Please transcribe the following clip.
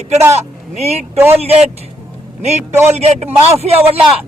ఇక్కడ నీ toll gate mafia వల్ల.